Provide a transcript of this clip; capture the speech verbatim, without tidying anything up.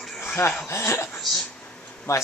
My